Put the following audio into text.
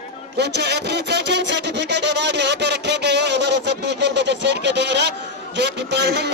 कुछ appreciation certificate award यहाँ पे रखे गए हैं हमारे sub divisional magistrate के द्वारा, जो डिपार्टमेंट।